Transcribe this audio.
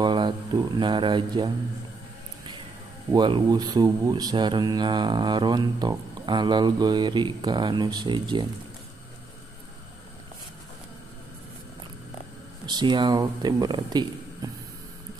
Latu narajang wal wusubu sareng ngarontok alal goiri ka anu sejen. Sial teh berarti.